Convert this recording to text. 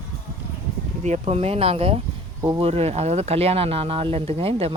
இது எப்போவுமே நாங்கள் ஒவ்வொரு, அதாவது கல்யாணம் நாள்லேருந்துங்க இந்த.